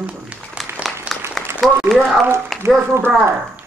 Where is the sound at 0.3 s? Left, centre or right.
Centre.